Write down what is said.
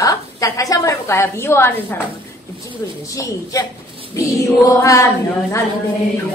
자, 다시 한번 해볼까요? 미워하는 사람은 찡그리는 시작. 미워하면 안 돼요.